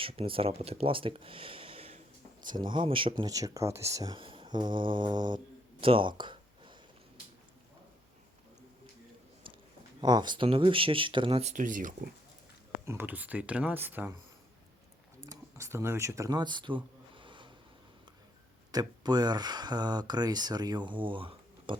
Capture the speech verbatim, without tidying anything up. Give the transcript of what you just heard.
Щоб не царапати пластик. Це ногами, щоб не черкатися. Е, так. А, встановив ще чотирнадцяту зірку. Бо тут стоїть тринадцята. Встановив чотирнадцяту. Тепер е, крейсер його.